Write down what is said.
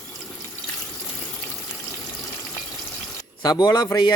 സബോള ഫ്രൈ.